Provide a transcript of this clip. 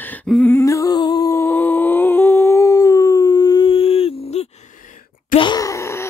No.